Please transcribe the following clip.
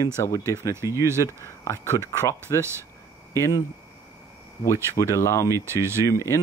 I would definitely use it. I could crop this in, which would allow me to zoom in.